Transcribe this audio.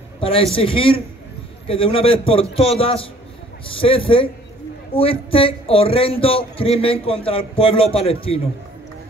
Para exigir que de una vez por todas cese este horrendo crimen contra el pueblo palestino.